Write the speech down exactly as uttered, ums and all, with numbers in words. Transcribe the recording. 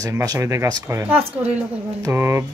বাসা বাড়িতে কাজ করেন? কাজ করি লোকের বাড়ি। তো।